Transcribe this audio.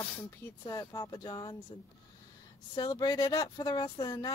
Some pizza at Papa John's and celebrate it up for the rest of the night.